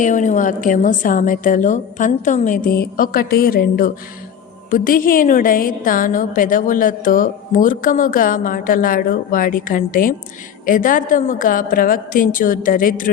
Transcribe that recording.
దేవుని వాక్యము సామెతలు 19:1-2. బుద్ధిహీనుడై తాను పెదవులతో మూర్ఖముగా మాటలాడు వాడికంటే యథార్థముగా ప్రవర్తించు దరిద్రుడు.